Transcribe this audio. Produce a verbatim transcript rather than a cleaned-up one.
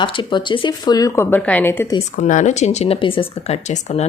Half chip వచ్చేసి full కొబ్బరికాయనైతే తీసుకున్నాను, చిన్న చిన్న పీసెస్గా కట్ చేసుకున్నాను.